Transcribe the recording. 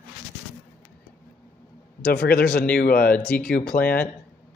Don't forget there's a new Deku plant.